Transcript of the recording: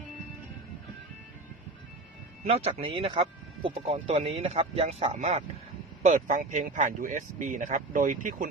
นอกจากนี้นะครับ อุปกรณ์ตัวนี้นะครับยังสามารถเปิดฟังเพลงผ่าน USB นะครับ โดยที่คุณ